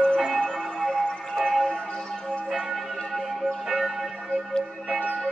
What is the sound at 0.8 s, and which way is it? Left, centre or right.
Music, centre.